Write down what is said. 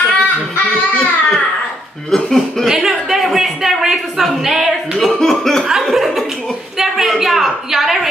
And that ranch was so nasty. That ranch, y'all, that ranch.